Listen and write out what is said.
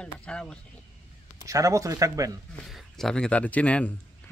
সারা বছর। সারা বছরই থাকবেন? আচ্ছা, আপনি কি তাদের চিনেন?